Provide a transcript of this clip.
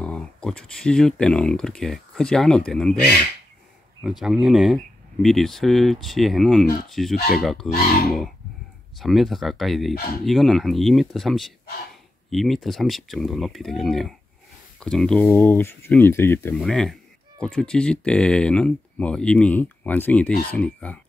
고추 지주대는 그렇게 크지 않아도 되는데 작년에 미리 설치해 놓은 지주대가 거의 뭐 3m 가까이 되기 때문에 이거는 한 2m 30, 2m 30 정도 높이 되겠네요. 그 정도 수준이 되기 때문에 고추 지지대는 뭐 이미 완성이 되어 있으니까.